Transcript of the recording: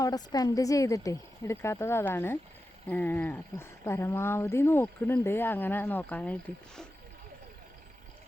അവിടെ സ്പെൻഡ് ചെയ്തിട്ടേ എടുക്കാത്തത് അതാണ്. അപ്പോൾ പരമാവധി നോക്കുന്നുണ്ട് അങ്ങനെ നോക്കാനായിട്ട്.